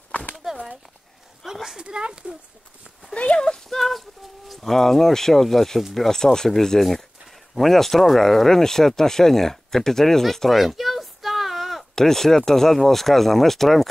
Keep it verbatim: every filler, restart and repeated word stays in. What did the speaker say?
Ну давай. Будешь играть просто. Да я устал, потому что... А, ну все, значит, остался без денег. У меня строго рыночные отношения, капитализм строим. Я устал. тридцать лет назад было сказано, мы строим.